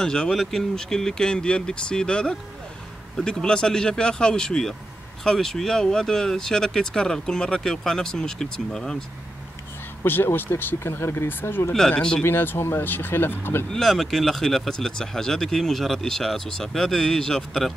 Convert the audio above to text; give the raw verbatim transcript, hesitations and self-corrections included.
طنجه، ولكن المشكل اللي كاين ديال ديك السيد هذاك، ديك البلاصة اللي جا فيها خاوي شوية خاوية شوية، وهذا الشيء هذا كيتكرر كل مرة كيوقع نفس المشكل تما، فهمت؟ واش واش داكشي كان غير agressage ولا كان عنده بيناتهم شي خلاف قبل؟ لا، ما كاين لا خلافات لا حتى حاجة، هذيك هي مجرد اشاعات وصافي. هذا هي جا في الطريق.